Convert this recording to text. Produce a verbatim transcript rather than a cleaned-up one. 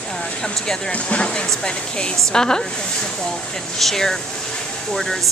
Uh, come together and order things by the case or Uh-huh. order things in bulk and share orders.